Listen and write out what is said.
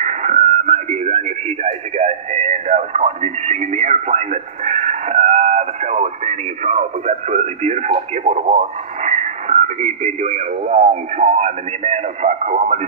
Maybe it was only a few days ago, and it was kind of interesting. And the aeroplane that the fellow was standing in front of was absolutely beautiful. I forget what it was. But he'd been doing it a long time, and the amount of kilometres